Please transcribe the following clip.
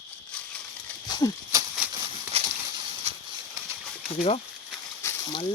ఇదిగో మళ్ళీ.